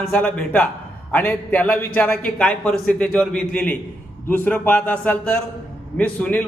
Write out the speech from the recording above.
माणसाला भेटा आणि त्याला विचारा की काय परिस्थिती त्याच्यावर बेतलेली. दुसरं पाहत असाल तर मी सुनील.